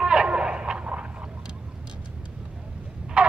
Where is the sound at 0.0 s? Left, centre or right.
Right.